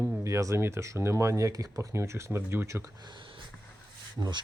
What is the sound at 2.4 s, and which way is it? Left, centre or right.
Speech, right.